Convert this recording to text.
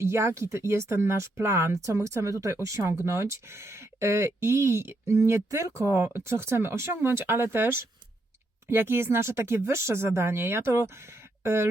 jaki jest ten nasz plan, co my chcemy tutaj osiągnąć i nie tylko co chcemy osiągnąć, ale też jakie jest nasze takie wyższe zadanie. Ja to